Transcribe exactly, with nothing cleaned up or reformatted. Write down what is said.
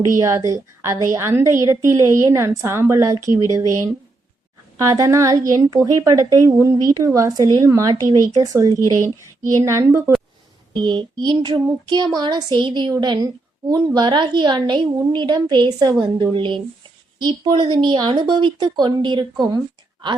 முடியாது. அதை அந்த இடத்திலேயே நான் சாம்பலாக்கி விடுவேன். அதனால் என் புகைப்படத்தை உன் வீட்டு வாசலில் மாட்டி வைக்க சொல்கிறேன். என் அன்பு குழந்தையே, இன்று முக்கியமான செய்தியுடன் உன் வராகி அன்னை உன்னிடம் பேச வந்துள்ளேன். இப்பொழுது நீ அனுபவித்துக் கொண்டிருக்கும்.